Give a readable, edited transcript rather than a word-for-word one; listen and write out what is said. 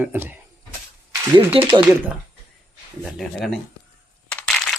അല്ലേ? ജിർത്തോ ജിർത്തോ ഇതല്ലേ കണ്ണേ.